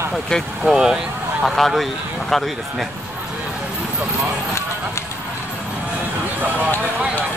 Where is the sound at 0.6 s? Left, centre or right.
Centre.